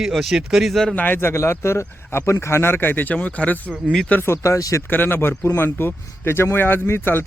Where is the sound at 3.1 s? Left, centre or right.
Left.